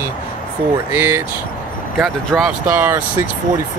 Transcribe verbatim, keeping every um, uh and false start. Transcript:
Ford Edge. Got the Dropstar six forty-four.